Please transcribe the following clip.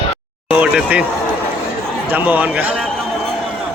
மாவட்டத்தின் ஜாம்பவான்கள்.